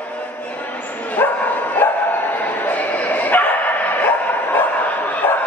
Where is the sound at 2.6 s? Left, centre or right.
Left.